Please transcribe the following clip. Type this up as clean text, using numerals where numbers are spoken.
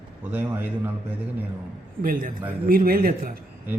ఉదయం 5:45కి నేను బయలుదేరుతున్నారు. మీరు బయలుదేరుతున్నారు.